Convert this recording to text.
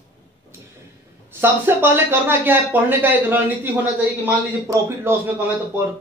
सबसे पहले करना क्या है, पढ़ने का एक रणनीति होना चाहिए कि मान लीजिए प्रॉफिट लॉस में कम है तो।